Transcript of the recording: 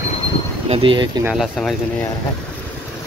नदी है कि नाला समझ में नहीं आ रहा है।